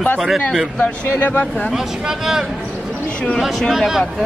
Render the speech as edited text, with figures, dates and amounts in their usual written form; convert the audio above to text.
Basın mensupları şöyle bakın. Şöyle bakın.